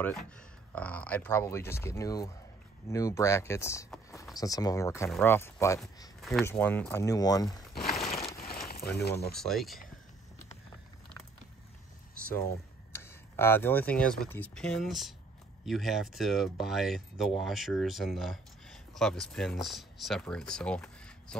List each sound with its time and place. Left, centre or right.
0.7 s speech: centre
7.4 s speech: centre
8.0 s a sound: centre
9.3 s speech: centre
12.4 s speech: centre